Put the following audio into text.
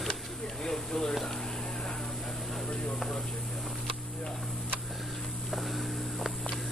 Neil Dillard, I'm not ready to approach it yet. Yeah.